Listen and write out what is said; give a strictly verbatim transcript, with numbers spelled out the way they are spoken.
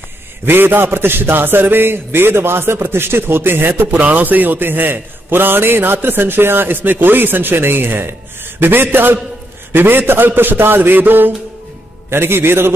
वेदा प्रतिष्ठिता सर्वे, वेद वास्तव प्रतिष्ठित होते हैं तो पुराणों से ही होते हैं। पुराणे नात्र संशया, इसमें कोई संशय नहीं है। विभेद अल्प विभेद अल्प शताद वेदो, यानी कि वेद अगर।